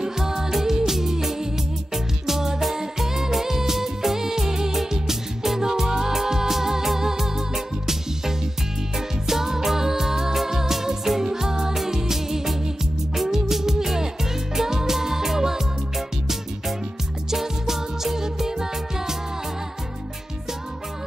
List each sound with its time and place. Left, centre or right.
0.0 s music: centre
17.3 s music: centre